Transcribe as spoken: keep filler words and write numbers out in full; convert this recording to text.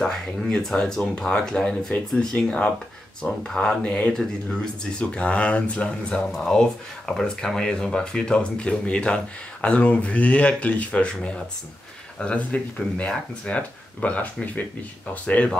Da hängen jetzt halt so ein paar kleine Fetzelchen ab, so ein paar Nähte, die lösen sich so ganz langsam auf. Aber das kann man jetzt so bei viertausend Kilometern also nun wirklich verschmerzen. Also das ist wirklich bemerkenswert, überrascht mich wirklich auch selber.